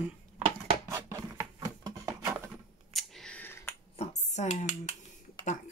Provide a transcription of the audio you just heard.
That's that.